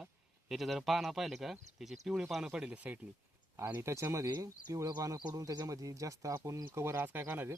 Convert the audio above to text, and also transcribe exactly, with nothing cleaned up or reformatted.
याच्या जर पानं पाहिले का, त्याचे पिवळे पानं पडले साईडनी आणि त्याच्यामध्ये पिवळं पानं पडून त्याच्यामध्ये जास्त आपण कवर आज काय करणार आहे.